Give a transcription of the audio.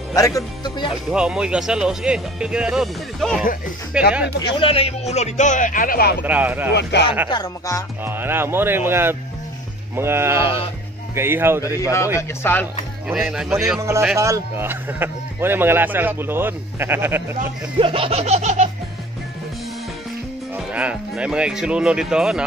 Ari ko to kuya. Ay duha mo gasal, oh, sige, apil kina ron. Dito. Apil ya. Iuna na imong ulo dito, ana ba? Tara, tara. Kuwan ka. Antar maka. Oh, ana mo na yung mga gaihaw diri baboy. Gasal. Mo na yung mga lasal. Mo na yung mga lasal bulhon. Oh, na yung mga igsuluno dito na.